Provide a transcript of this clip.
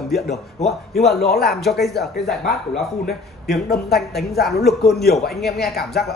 Điện được, đúng không? Nhưng mà nó làm cho cái giải bass của loa full đấy, tiếng đâm thanh đánh ra nó lực hơn nhiều và anh em nghe cảm giác là.